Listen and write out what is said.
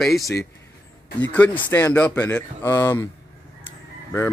Spacey. You couldn't stand up in it. Bear.